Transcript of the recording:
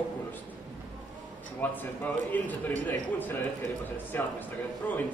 Oculus't. Ma vaatasin, et ma ilmselt olin midagi kuulnud sellel hetkel juba sellest seadmest, aga ei olnud proovinud.